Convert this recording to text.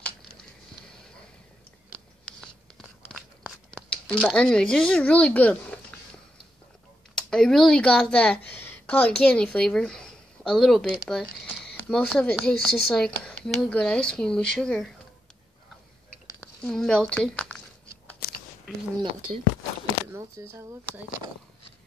But anyways, this is really good. I really got that cotton candy flavor a little bit, but most of it tastes just like really good ice cream with sugar. Melted. Melted. If it melts, is how it looks like.